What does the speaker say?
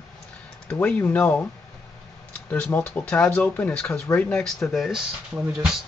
The way you know there's multiple tabs open is because right next to this, let me just